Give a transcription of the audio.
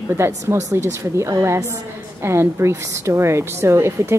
But that's mostly just for the OS and brief storage. So if we take